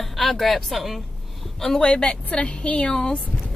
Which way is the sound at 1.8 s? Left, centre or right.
Left.